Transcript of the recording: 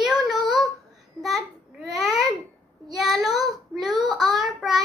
You know that red, yellow, blue are